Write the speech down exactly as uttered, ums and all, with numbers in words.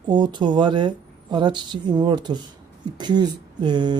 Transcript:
O iki Vare araç içi inverter iki yüz.